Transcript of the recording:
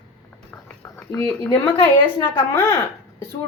ఈ నిమ్మకాయ వేసినాకమ్మా చూడు.